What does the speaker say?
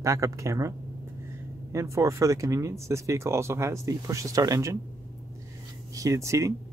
Backup camera. And for further convenience, this vehicle also has the push-to-start engine, heated seating,